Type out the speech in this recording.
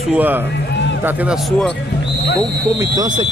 Está tendo a sua concomitância.